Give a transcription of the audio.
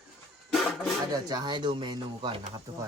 เดี๋ยวจะให้ดูเมนูก่อนนะครับทุกคน